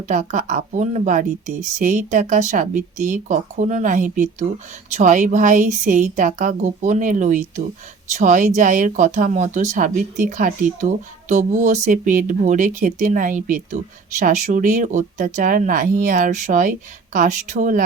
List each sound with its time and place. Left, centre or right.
0.0 s speech: right